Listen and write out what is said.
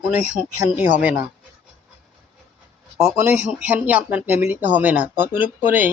কখনোই সুখ শান্তি হবে না, কখনোই সুখ শান্তি আপনার ফ্যামিলিতে হবে না। ততরূপ করে।